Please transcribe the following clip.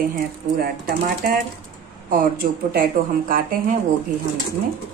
हैं पूरा टमाटर और जो पोटैटो हम काटे हैं वो भी हम इसमें।